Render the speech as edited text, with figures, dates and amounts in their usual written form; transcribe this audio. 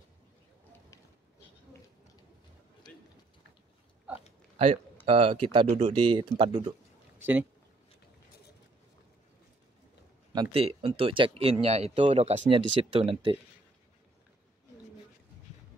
Ayo kita duduk di tempat duduk sini. Nanti untuk check in-nya itu lokasinya di situ nanti.